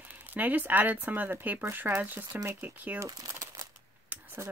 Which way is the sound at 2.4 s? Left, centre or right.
Right.